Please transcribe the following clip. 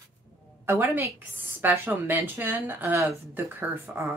I want to make special mention of the kerf on